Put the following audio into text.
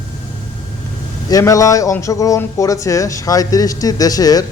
এ মেলায় অংশগ্রহণ করেছে 37টি দেশের।